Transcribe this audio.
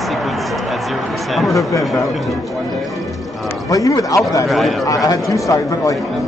Sequence at 0%. I would have been down. Like even without that, like, I had two stocks, but like.